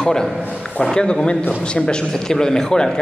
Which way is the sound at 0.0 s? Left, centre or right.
Centre.